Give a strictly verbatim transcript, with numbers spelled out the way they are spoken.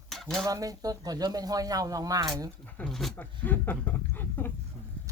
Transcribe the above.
เนี่ยว่าไม่ต้นก่อนเริ่มเป็นห้อยเน่าลองมาอยู่